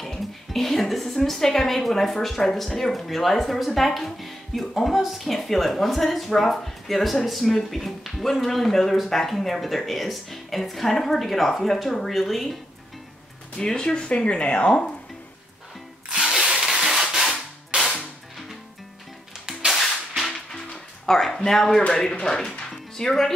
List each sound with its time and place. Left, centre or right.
0.0 s a woman's voice: centre
13.6 s speech: left
16.1 s drill: right
16.3 s a sound: centre
19.4 s music: centre
20.7 s a sound: centre
21.8 s speech: left
22.6 s music: centre